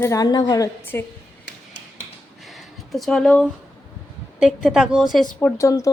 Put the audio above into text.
রান্নাঘর হচ্ছে। তো চলো দেখতে থাকো শেষ পর্যন্ত।